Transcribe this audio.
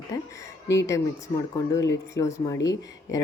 ನೀಟಾಗಿ ಮಿಕ್ಸ್ ಮಾಡಿಕೊಂಡು lid close ಮಾಡಿ.